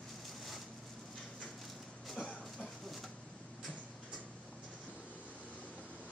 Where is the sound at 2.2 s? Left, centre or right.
Centre.